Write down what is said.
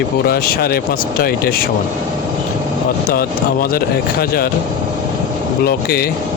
পুরা 5.5টা ইটের সমান, অর্থাৎ আমাদের 1000 ব্লকে।